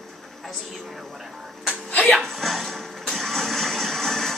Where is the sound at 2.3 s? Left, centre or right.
Centre.